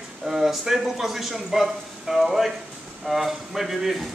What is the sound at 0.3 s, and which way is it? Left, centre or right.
A man's voice, centre.